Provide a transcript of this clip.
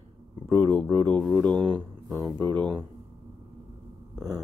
Brutal, brutal, brutal. No, brutal.